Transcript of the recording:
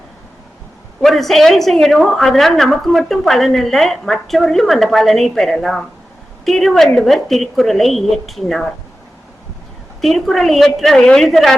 ஒரு செயல் செய்யறோம், அதனால் நமக்கு மட்டும் பலன் அல்ல, மற்றவர்களும் அந்த பலனை பெறலாம். திருவள்ளுவர் திருக்குறளை இயற்றினார். திருக்குறள் எழுதுறார்.